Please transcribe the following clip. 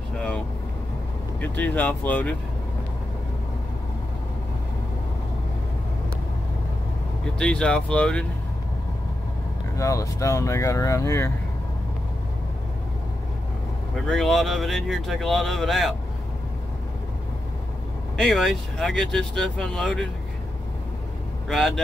So get these offloaded. Get these offloaded. There's all the stone they got around here. We bring a lot of it in here and take a lot of it out. Anyways, I get this stuff unloaded, ride down.